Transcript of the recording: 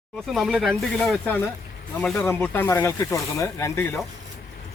ദിവസം നമ്മൾ 2 കിലോ വെച്ചാണ് നമ്മളുടെ റംബൂട്ടാൻ മരങ്ങൾക്ക് ഇട്ട് കൊടുക്കുന്നത്. 2 കിലോ.